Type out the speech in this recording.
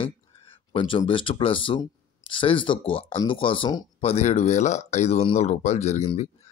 కొంచెం best plus size తక్కువ, అందుకోసం 17,500 రూపాయలు జరిగింది.